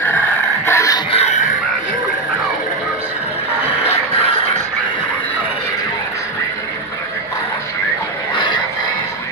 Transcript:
No magical powers. Just the strength of a 1,000-year-old tree that I can crush an acorn as easily.